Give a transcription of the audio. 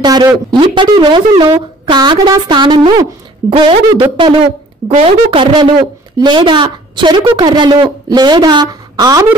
ఇప్పటి రోజుల్లో కాగడా స్థానంలో గోగు దుప్పలు, గోగు కర్రలు లేదా చెరుకు కర్రలు లేదా ఆముద.